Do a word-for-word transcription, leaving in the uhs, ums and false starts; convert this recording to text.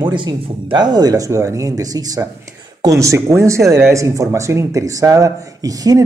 Infundados de la ciudadanía indecisa, consecuencia de la desinformación interesada y generalizada.